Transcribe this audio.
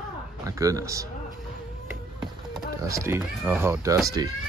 My goodness. Dusty. Oh, dusty.